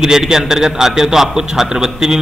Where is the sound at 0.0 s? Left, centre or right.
Centre.